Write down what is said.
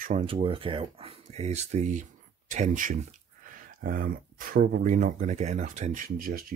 Trying to work out is the tension. Probably not going to get enough tension just